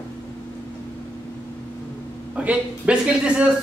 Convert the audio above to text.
Okay, basically this is a